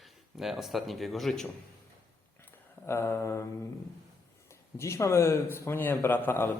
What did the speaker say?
Ostatni w jego życiu. Dziś mamy wspomnienia brata.